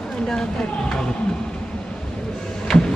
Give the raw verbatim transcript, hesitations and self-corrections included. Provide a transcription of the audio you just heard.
Ada kan.